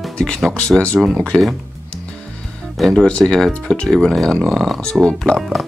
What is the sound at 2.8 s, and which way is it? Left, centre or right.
Speech, centre.